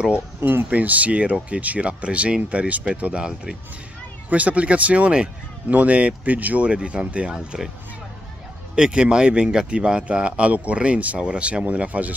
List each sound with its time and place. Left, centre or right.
0.4 s speech: right
0.7 s speech: right; by 7.7 s centre
8.7 s speech: centre